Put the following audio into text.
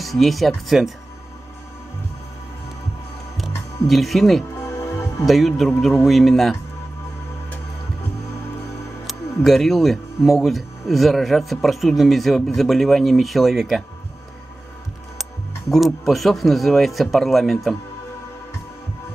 Есть акцент. Дельфины дают друг другу имена. Гориллы могут заражаться простудными заболеваниями человека. Группа сов называется парламентом.